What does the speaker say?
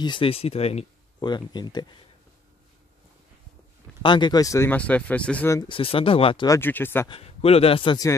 Gli stessi treni, ovviamente. Anche questo è rimasto F64, laggiù c'è sta quello della stazione.